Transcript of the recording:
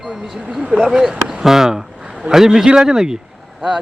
হ্যাঁ, আজ মিছিল আছে নাকি?